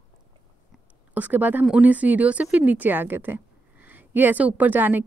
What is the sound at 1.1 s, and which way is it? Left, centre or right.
A woman's voice, right.